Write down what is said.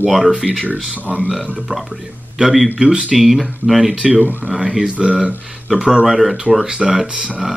Water features on the property. W. Gustine 92, he's the pro rider at Torques that